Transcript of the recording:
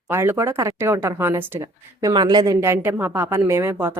వాళ్ళు కూడా కరెక్ట్గా ఉంటారు హానెస్ట్గా. మేము అనలేదండి అంటే మా పాపని మేమే పోతాం.